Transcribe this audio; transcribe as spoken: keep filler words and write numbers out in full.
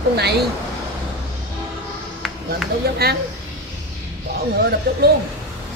Con này mình đâu dám ăn, bỏ ngựa đập chút luôn.